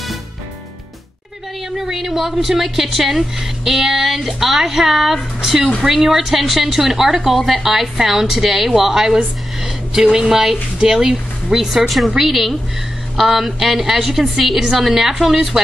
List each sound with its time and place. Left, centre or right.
1.8 s a woman's voice: centre
14.4 s a woman's voice: centre